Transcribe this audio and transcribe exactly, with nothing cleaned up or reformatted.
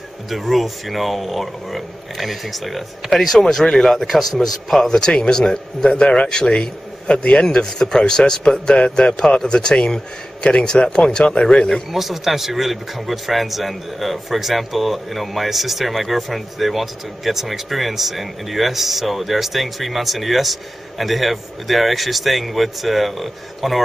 The roof, you know, or, or anything like that. And it's almost really like the customer's part of the team, isn't it? They're, they're actually at the end of the process, but they're, they're part of the team getting to that point, aren't they, really? Most of the times we really become good friends, and uh, for example, you know, my sister and my girlfriend, they wanted to get some experience in, in the U S, so they are staying three months in the U S, and they have they are actually staying with uh, one of our